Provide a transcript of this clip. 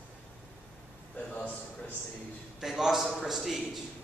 They lost their prestige. They lost their prestige.